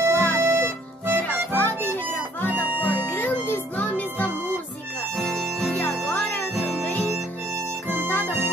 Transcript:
4, gravada e regravada por grandes nomes da música e agora também cantada.